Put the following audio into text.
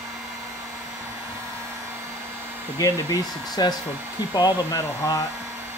Again, to be successful, keep all the metal hot.